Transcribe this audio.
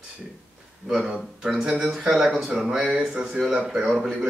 Sí. Bueno, Transcendence jala con 09, esta ha sido la peor película.